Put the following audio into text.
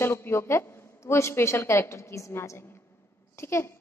उपयोग है तो वो special character keys में आ जाएंगे, ठीक है।